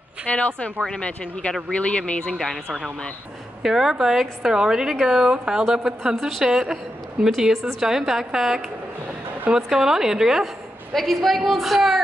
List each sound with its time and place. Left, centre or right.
0.3 s speech: left
2.3 s a woman's voice: centre
3.6 s a woman's voice: centre
10.9 s a woman's voice: centre